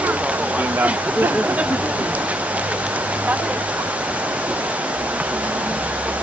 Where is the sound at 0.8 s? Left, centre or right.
Right.